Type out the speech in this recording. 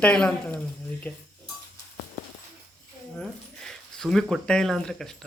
ಇಲ್ಲ ಅಂತಾಳೆ ಅದಕ್ಕೆ. ಹಾಂ, ಸುಮಿ ಕೊಟ್ಟೇ ಇಲ್ಲ ಅಂದರೆ ಕಷ್ಟ.